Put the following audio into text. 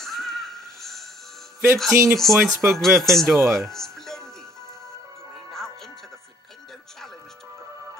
15 points for Gryffindor. Splendid. You may now enter the Flipendo Challenge to